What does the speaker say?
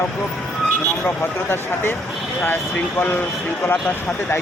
খুব নম্র ভদ্রতার সাথে, শৃঙ্খলতার সাথে।